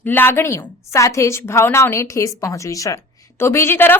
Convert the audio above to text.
લાગણીઓ સાથે જ ભાવનાઓને ઠેસ પહોંચી છે. તો બીજી તરફ